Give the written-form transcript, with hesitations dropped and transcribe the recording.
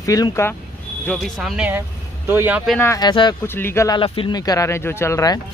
Film का जो अभी सामने है। तो यहाँ पे ना ऐसा कुछ लीगल वाला फिल्म नहीं करा रहे हैं जो चल रहा है।